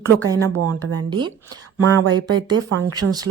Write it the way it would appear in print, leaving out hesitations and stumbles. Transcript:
ఇంట్లోకైనా బాగుంటుందండి. మా వైపు అయితే ఫంక్షన్స్లో.